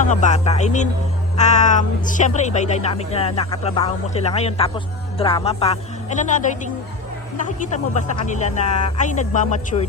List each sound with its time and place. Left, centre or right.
0.0 s a woman's voice: left